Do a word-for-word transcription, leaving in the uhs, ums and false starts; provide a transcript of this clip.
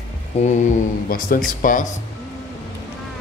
Com bastante espaço.